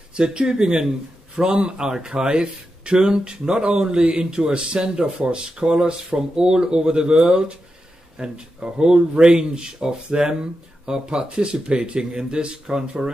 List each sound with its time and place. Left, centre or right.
0.1 s speech: right